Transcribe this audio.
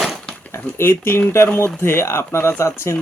এখন এই তিনটার মধ্যে আপনারা চাচ্ছেন।